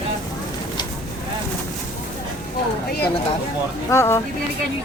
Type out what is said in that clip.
Oh, ayan. Oo. Ibinalikan niyo.